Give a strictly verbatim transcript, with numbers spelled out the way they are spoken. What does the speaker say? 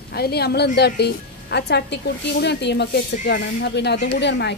അതിൽ നമ്മൾ എന്താട്ടി, ആ ചട്ടിക്കുടുക്കിയും കൂടി ഞാൻ തീമൊക്കെ വെച്ചിട്ടാണ്. എന്നാൽ പിന്നെ അതും കൂടിയാണ്.